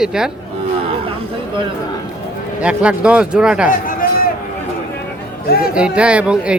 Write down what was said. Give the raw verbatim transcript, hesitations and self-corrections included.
এটার এক লাখ দশ জোড়াটা। এই যে এইটা এবং এই।